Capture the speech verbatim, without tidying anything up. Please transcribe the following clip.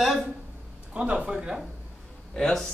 Leve. Quando ela foi criada? Essa.